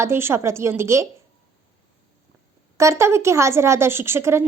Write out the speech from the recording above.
ಆದೇಶ ಪ್ರತಿಯೊಂದಿಗೆ ಕರ್ತವ್ಯಕ್ಕೆ ಹಾಜರಾದ ಶಿಕ್ಷಕರನ್ನು.